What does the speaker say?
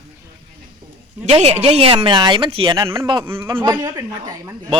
อย่าแหมหลาย มันเสียนั่น มันบ่ เพราะอันนี้มันเป็นหัวใจมันเด้ บ่